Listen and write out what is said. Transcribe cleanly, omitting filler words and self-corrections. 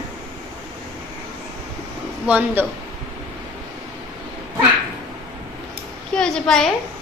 বন্ধ। কি হয়েছে পায়ে?